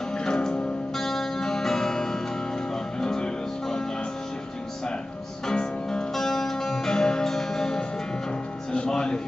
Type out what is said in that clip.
So I'm going to do this one, Shifting Sands. It's in a minor.